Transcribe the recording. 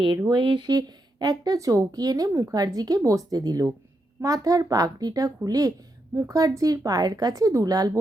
বের হয়ে এসে একটা চৌকি এনে মুখার্জিকে বসতে দিল। মাথার পাগড়িটা খুলে মুখার্জির পায়ের কাছে দুলাল।